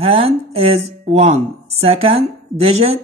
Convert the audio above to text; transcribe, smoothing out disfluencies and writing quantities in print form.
Hand is 1 second digit.